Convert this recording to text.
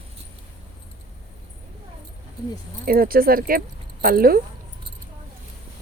ఇది వచ్చేసరికి పళ్ళు.